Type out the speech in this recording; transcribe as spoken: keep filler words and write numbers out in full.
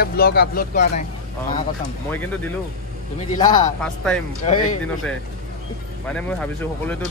Blog upload কৰা নাই, মা কচম। মই কিন্তু দিলো। তুমি দিলা? First time একদিনতে। মানে মই ভাবিছো সকলোৱেতো।